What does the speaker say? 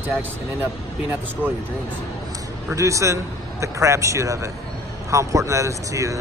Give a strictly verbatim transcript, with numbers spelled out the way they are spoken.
Techs and end up being at the school of your dreams. Reducing the crapshoot of it, how important that is to you.